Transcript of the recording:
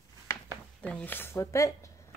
Then you flip it.